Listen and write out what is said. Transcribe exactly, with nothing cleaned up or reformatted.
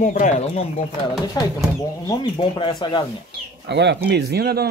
Bom pra ela, um nome bom pra ela. Deixa aí, que é um, bom, um nome bom pra essa galinha. Agora, comezinho, né, dona?